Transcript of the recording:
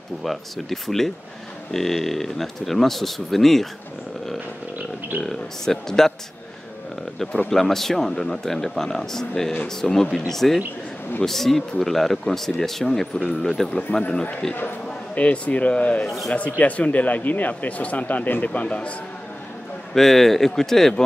Pouvoir se défouler et naturellement se souvenir de cette date de proclamation de notre indépendance et se mobiliser aussi pour la réconciliation et pour le développement de notre pays. Et sur la situation de la Guinée après 60 ans d'indépendance? Mais écoutez, bon,